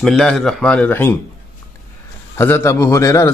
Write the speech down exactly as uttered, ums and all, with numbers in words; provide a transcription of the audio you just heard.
बिस्मिल्लाहिर्रहमानिर्रहीम। हज़रत अबू हुरैरा।